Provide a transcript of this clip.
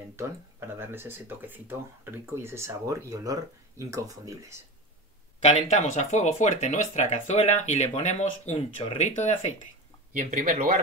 Pimentón para darles ese toquecito rico y ese sabor y olor inconfundibles. Calentamos a fuego fuerte nuestra cazuela y le ponemos un chorrito de aceite. Y en primer lugar